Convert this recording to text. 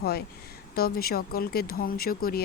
হয়, তবে সকলকে ধ্বংস করিয়া।